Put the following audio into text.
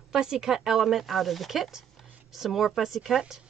Fussy cut element out of the kit. Some more fussy cut.